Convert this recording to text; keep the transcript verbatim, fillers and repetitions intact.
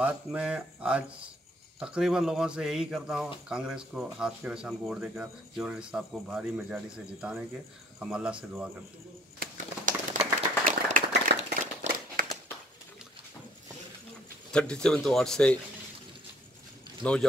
बात मैं आज तकरीबन लोगों से यही करता हूँ, कांग्रेस को हाथ के निशान को वोट देकर जीवन रेड्डी साहब को भारी मेजॉरिटी से जिताने के हम अल्लाह से दुआ करते हैं। Thirty seventh ward से नौजवान।